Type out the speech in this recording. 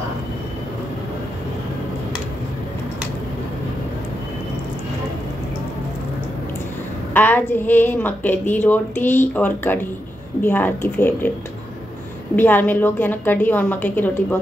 आज है मक्के दी रोटी और कढ़ी, बिहार की फेवरेट। बिहार में लोग है ना कढ़ी और मक्के की रोटी बहुत।